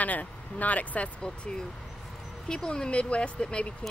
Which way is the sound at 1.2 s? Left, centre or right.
Centre.